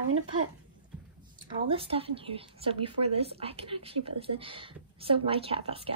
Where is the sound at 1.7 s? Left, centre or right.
Centre.